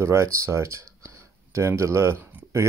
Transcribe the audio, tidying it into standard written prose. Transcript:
The right side, then the left.